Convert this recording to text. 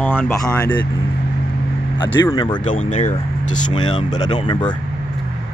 Pond behind it, and I do remember going there to swim, but I don't remember.